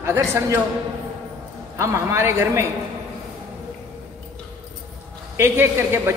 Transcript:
अगर समझो हम हमारे घर में एक एक करके।